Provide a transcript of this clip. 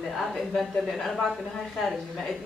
App Inventor، لأنه أنا بعرف انه هاي خارجي، ما.